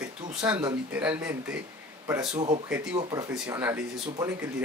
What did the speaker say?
Está usando literalmente para sus objetivos profesionales. Y se supone que el